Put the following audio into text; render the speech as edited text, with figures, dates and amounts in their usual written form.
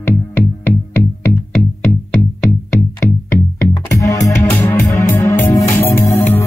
(no speech)